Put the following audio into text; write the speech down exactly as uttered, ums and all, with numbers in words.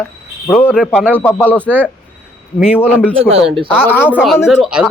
ఇప్పుడు రేపు పండగలు పబ్బాలు వస్తే మీ వాళ్ళని పిలుచుకుంటాం. కాదండి, ఆ- ఆ సంబంధించి సమాజంలో అందరూ.